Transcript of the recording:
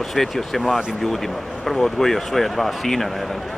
Posvetio se mladim ljudima. Prvo odgojio svoja dva sina na jedan